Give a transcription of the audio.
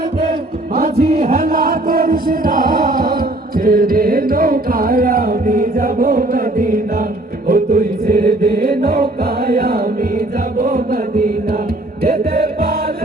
মাঝি হেলা করিস না, ছেড়ে দে নৌকায় আমি যাব মদিনা। ও তুই ছেড়ে দে নৌকায় আমি যাব মদিনা। দে দে পাল।